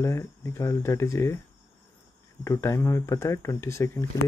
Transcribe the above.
निकाल, that is A into time हमें पता है 20 सेकेंड के लिए।